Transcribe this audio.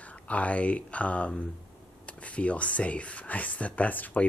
I feel safe. It's the best way.